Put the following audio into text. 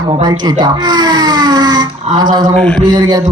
Mobile चेट्या. आज आज उपरी जर गया.